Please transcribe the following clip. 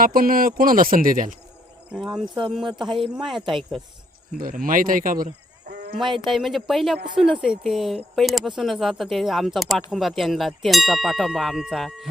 आपण कोणाला संधी द्याल? आमचं मत आहे मायाताईकच. बरं, माहीत आहे का बरं? मायाताई म्हणजे पहिल्यापासूनच आहे ते, पहिल्यापासूनच. आता ते आमचा पाठिंबा त्यांना, त्यांचा पाठिंबा आमचा.